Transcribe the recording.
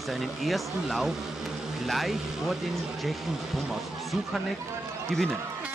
Seinen ersten Lauf gleich vor den Tschechen Thomas Suchanek gewinnen.